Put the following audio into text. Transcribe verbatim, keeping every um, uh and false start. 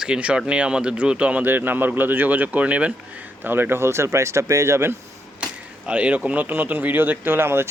Screenshot নিয়ে আমাদের দ্রুত আমাদের নাম্বারগুলোতে যোগাযোগ করে নেবেন, তাহলে এটা হোলসেল প্রাইসটা পেয়ে যাবেন। আর এরকম নতুন নতুন ভিডিও দেখতে হলে আমাদের।